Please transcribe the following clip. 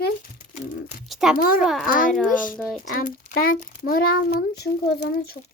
Kitap mor fuarı almış. olduğu için. Yani ben mor almadım çünkü o zaman çok